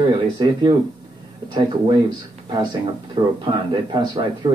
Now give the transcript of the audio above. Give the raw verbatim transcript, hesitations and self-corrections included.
See, if you take waves passing up through a pond, they pass right through.